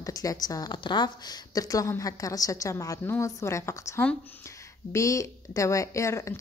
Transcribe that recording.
بثلاث أطراف. درت لهم هكا رشه تاع معدنوس ورافقتهم بدوائر.